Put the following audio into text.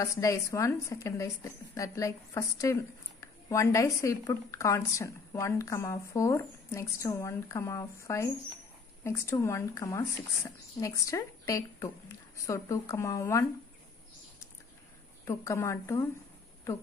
First dice 1, second dice that like first one dice we put constant 1 comma 4, next 1 comma 5, next 1 comma 6, next take 2. So 2 comma 1, 2 comma 2, 2.